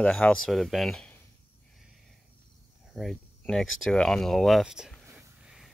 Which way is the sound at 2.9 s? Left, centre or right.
Centre.